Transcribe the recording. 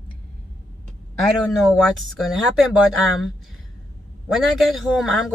I don't know what's gonna happen, but when I get home, I'm